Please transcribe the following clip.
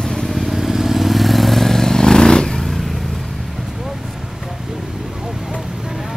(no speech)